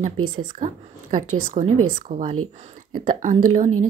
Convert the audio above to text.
పీసెస్గా కట్ చేసుకొని వేసుకోవాలి. అందులో నేను